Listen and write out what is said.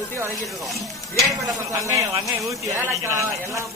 ஊற்றி வதக்கிட்டு இருக்கோம். பிரியாணி பண்ண வெங்காயம் ஊற்றி ஏலக்காய் எல்லாம்.